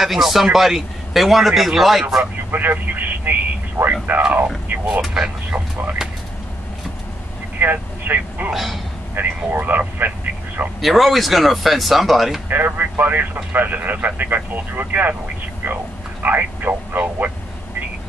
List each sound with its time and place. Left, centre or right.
0.0 s a man's voice: centre
2.5 s speech: right
6.0 s a sound: centre
7.5 s speech: right
8.5 s a man's voice: centre
9.2 s speech: right
10.8 s a man's voice: centre
12.4 s speech: right